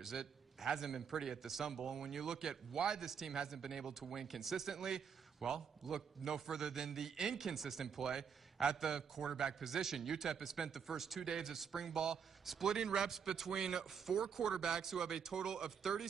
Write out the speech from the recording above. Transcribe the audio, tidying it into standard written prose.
It hasn't been pretty at the Sun Bowl, and when you look at why this team hasn't been able to win consistently, well, look no further than the inconsistent play at the quarterback position. UTEP has spent the first 2 days of spring ball splitting reps between four quarterbacks who have a total of 30.